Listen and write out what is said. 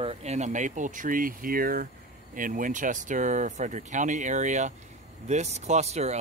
In a maple tree here in Winchester, Frederick County area. This cluster